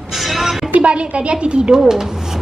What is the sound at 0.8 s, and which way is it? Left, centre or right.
Speech, right.